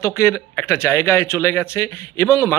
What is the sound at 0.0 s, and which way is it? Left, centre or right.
Speech, left.